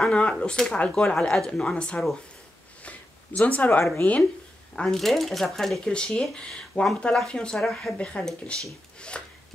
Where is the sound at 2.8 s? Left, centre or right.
Left.